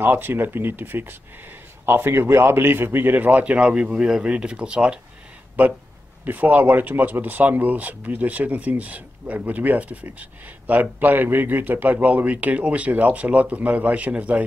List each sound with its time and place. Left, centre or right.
0.0 s a man's voice: right; by 4.9 s centre
6.2 s a man's voice: right